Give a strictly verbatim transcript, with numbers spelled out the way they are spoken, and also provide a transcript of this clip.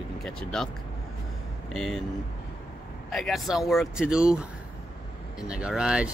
We can catch a duck. And I got some work to do in the garage.